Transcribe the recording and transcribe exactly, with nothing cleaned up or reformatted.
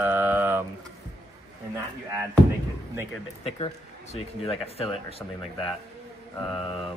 Um, and that you add to make it make it a bit thicker, so you can do like a fillet or something like that. Um,